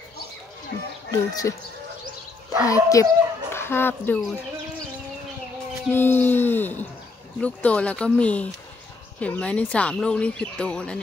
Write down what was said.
ดูสิ ถ่ายเก็บภาพดู นี่ ลูกโตแล้วก็มี เห็นไหมในสามลูกนี่คือโตแล้วเนี่ย